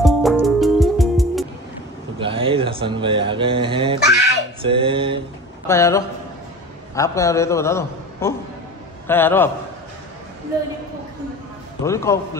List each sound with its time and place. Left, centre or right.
0.0 s music: centre
2.1 s speech: centre
4.6 s a sound: centre
5.7 s a man's voice: centre
11.8 s a man's voice: centre